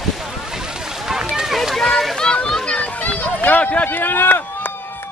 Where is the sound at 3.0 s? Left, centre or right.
Left.